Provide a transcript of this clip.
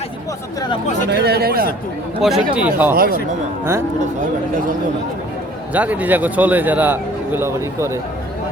65। হ্যাঁ, যাকে যাকে চলে, যারা এগুলো আবার ই করে।